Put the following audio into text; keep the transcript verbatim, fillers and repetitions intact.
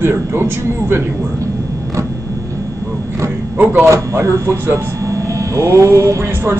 There, don't you move anywhere. Okay. Oh god, I heard footsteps. Nobody's trying to